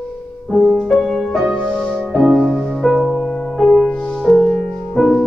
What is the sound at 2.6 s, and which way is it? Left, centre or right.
Music, centre.